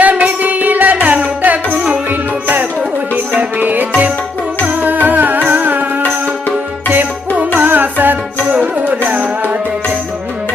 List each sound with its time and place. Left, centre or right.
0.0 s music: right
7.3 s carnatic music: right
8.6 s music: right